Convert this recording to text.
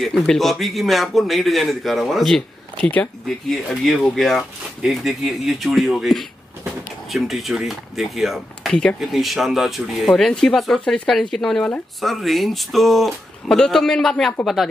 तो अभी की मैं आपको नई डिजाइन दिखा रहा हूँ ना जी, ठीक है। देखिए अब ये हो गया एक, देखिए ये चूड़ी हो गई, चिमटी चूड़ी, देखिए आप, ठीक है, कितनी शानदार चूड़ी है। और रेंज की बात करो सर, इसका रेंज कितना होने वाला है? सर रेंज तो, और दोस्तों मेन बात मैं आपको बता।